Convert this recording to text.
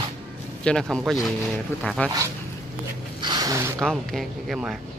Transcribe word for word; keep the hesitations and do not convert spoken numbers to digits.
chứ nó không có gì phức tạp hết. Nên có một cái cái, cái mạc.